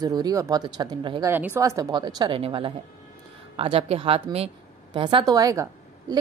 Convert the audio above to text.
ज़रूरी और बहुत अच्छा दिन रहेगा, यानी स्वास्थ्य बहुत अच्छा रहने वाला है। आज आपके हाथ में पैसा तो आएगा,